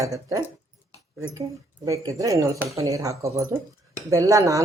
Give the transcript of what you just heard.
ಆಗುತ್ತೆ. ಅದಕ್ಕೆ ಬೇಕಿದ್ದರೆ ಇನ್ನೊಂದು ಸ್ವಲ್ಪ ನೀರು ಹಾಕ್ಕೋಬೋದು. ಬೆಲ್ಲ ನಾನು.